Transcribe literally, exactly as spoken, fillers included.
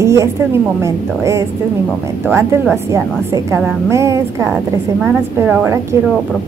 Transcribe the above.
Y este es mi momento, este es mi momento. Antes lo hacía, no sé, cada mes, cada tres semanas, pero ahora quiero